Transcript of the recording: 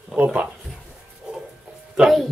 Опа. Так.